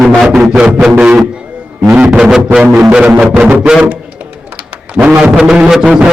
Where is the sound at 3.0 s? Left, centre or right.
Right.